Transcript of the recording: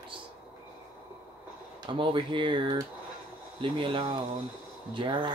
I'm over here. Leave me alone. Gerard.